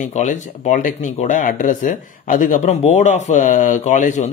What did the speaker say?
College பாலிடெக்னிக்கோட address, அதுக்கப்புறம் board of college வந்து.